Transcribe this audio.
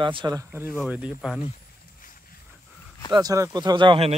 তাছাড়া আরে বাবা এদিকে পানি, তাছাড়া কোথাও যাওয়া হয় নাই।